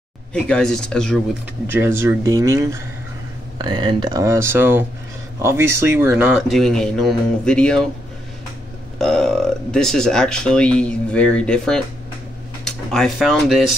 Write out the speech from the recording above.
Hey guys, it's Ezra with Jezra Gaming, and so obviously we're not doing a normal video. This is actually very different. I found this.